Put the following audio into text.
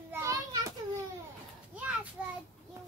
Yes, but you.